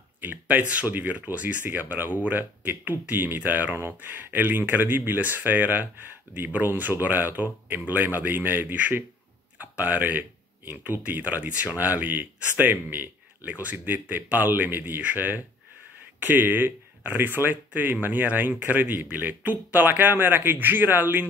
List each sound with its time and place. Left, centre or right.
0.2 s speech: right
9.6 s a sound: right
11.1 s speech: right